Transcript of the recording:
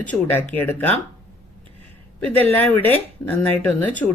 ചൂടാക്കിയെടുക്കാം. ഇതെല്ലാം ഇവിടെ നന്നായിട്ടൊന്ന്.